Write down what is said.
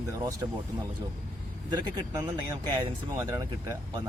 Roster boat എന്നുള്ള job. ഇതിലൊക്കെ കിട്ടണമെന്നുണ്ടെങ്കിൽ നമുക്ക് ഏജൻസി മുഖാന്തരമാണ് കിട്ടുക. അപ്പോൾ.